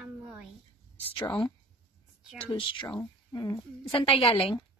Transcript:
Amoy. Strong? Strong. Too strong. Saan tayo galing?